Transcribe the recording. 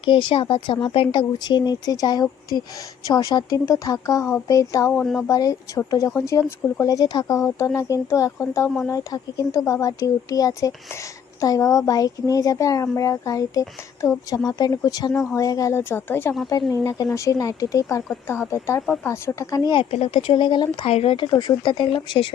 এসে আবার জামা প্যান্টটা গুছিয়ে নিচ্ছি। যাই হোক, 6-7 দিন তো থাকা হবে, তাও অন্যবারে ছোটো যখন ছিলাম স্কুল কলেজে থাকা হতো না, কিন্তু এখন তাও মনে হয় থাকি। কিন্তু বাবার ডিউটি আছে, তাই বাবা বাইক নিয়ে যাবে আর আমরা গাড়িতে। তো জামা প্যান্ট গুছানো হয়ে গেল। যতই জামা প্যান্ট নিই না কেন সেই নাইটিতেই পার করতে হবে। তারপর 500 টাকা নিয়ে অ্যাপোলোতে চলে গেলাম। থাইরয়েডের ওষুধটা দেখলাম শেষ।